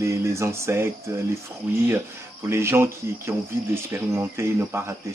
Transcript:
Les insectes, les fruits, pour les gens qui ont envie d'expérimenter et ne pas rater.